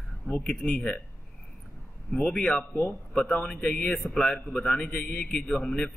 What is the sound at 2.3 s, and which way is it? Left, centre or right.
Speech, centre.